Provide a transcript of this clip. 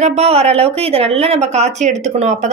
சிரப்பாக வர அளவுக்கு இதை நல்லா நம்ம காய்ச்சி எடுத்துக்கணும். அப்போ